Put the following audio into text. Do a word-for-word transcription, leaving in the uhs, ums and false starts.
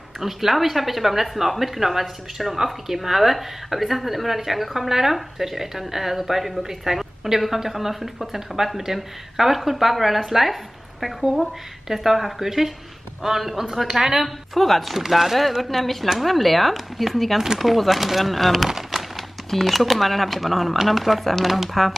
Und ich glaube, ich habe euch beim letzten Mal auch mitgenommen, als ich die Bestellung aufgegeben habe. Aber die Sachen sind immer noch nicht angekommen, leider. Das werde ich euch dann äh, so bald wie möglich zeigen. Und ihr bekommt auch immer fünf Prozent Rabatt mit dem Rabattcode Barbarellas Life bei Koro. Der ist dauerhaft gültig. Und unsere kleine Vorratsschublade wird nämlich langsam leer. Hier sind die ganzen Koro-Sachen drin. Ähm, die Schokomandeln habe ich aber noch an einem anderen Platz. Da haben wir noch ein paar.